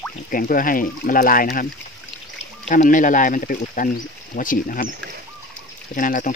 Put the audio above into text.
แกว่งเพื่อให้มันละลายนะครับ ถ้ามันไม่ละลายมันจะไปอุดตันหัวฉีดนะครับ เพราะฉะนั้นเราต้อง